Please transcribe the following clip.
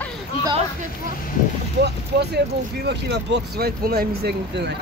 Да, какво? После го убивах и на бокс файт по най-мизерните начини.